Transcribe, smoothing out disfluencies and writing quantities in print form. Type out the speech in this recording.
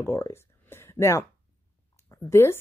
Now, this